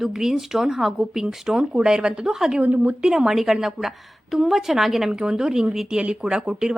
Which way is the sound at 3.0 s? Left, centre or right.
Centre.